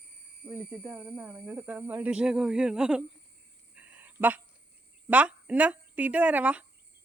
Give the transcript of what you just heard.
വിളിച്ചിട്ട് അവരെ നാണം കെടുത്താൻ പാടില്ല കോഴികളാ. ബാ ബാ, എന്നാ തീറ്റ തരാം, വാ.